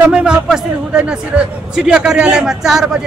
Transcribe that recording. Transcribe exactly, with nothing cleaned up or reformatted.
समयमा उपस्थित हुँदैन सिडिओ कार्यालयमा चार बजे।